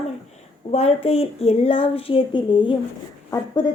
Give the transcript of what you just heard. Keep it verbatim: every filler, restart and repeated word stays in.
வாழ்க்கையில் எல்லா விஷயத்திலேயும் அற்புத.